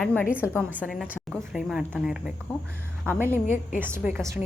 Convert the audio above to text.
Add ಮಾಡಿ ಸ್ವಲ್ಪ ಮಸಾಲೆನ ಚೆನ್ನಾಗಿ ಫ್ರೈ ಮಾಡ್ತಾನೆ ಇರಬೇಕು. ಆಮೇಲೆ ನಿಮಗೆ ಎಷ್ಟು ಬೇಕಷ್ಟು.